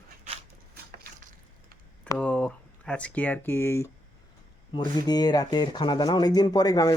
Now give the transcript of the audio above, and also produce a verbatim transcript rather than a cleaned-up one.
তো আজকে আর কি এই মুরগি দিয়ে রাতের খানা দানা, অনেকদিন পরে গ্রামের।